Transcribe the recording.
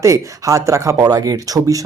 হাত রাখা পরাগের ছবি।